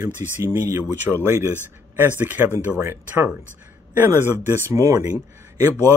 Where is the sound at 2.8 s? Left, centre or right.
Right.